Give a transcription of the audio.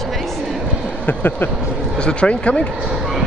Is the train coming?